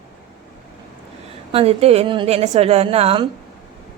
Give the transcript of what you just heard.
வந்துட்டு வந்து என்ன சொல்கிறாருன்னா,